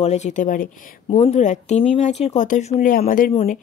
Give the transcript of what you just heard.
বলা যেতে পারে। বন্ধুরা, তিমি মাছের কথা শুনলে আমাদের মনে।